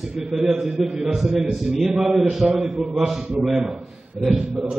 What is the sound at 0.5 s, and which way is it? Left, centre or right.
A man's voice, centre.